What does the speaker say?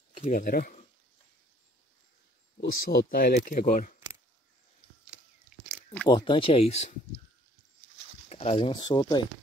Aqui, galera. Vou soltar ele aqui agora. O importante é isso. Carazinho solto aí.